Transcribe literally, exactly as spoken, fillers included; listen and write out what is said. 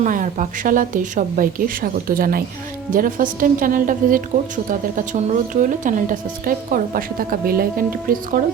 নয়ার পাকশালাতে সবাইকে স্বাগত জানাই। যারা ফার্স্ট টাইম চ্যানেলটা ভিজিট করছো, তাদের কাছে অনুরোধ রইল, চ্যানেলটা সাবস্ক্রাইব করো, পাশে থাকা বেল আইকনটি প্রেস করো।